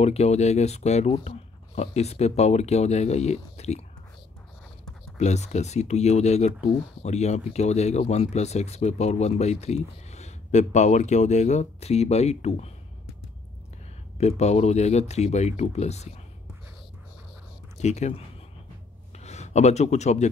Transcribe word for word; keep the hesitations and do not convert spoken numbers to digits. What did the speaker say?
क्या हो जाएगा स्क्वायर रूट और इस पे पावर क्या हो जाएगा ये थ्री प्लस का सी, तो ये हो जाएगा टू और यहाँ पे क्या हो जाएगा one plus x पे power one by three पे पावर क्या हो जाएगा three by two पे पावर हो जाएगा three by two plus c। ठीक है, अब बच्चों कुछ ऑब्जेक्ट।